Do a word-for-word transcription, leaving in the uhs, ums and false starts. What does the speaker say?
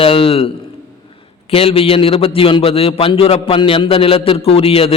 கேள்வி எண் இருபத்தி ஒன்பது. பஞ்சுரப்பண் எந்த நிலத்திற்கு உரியது?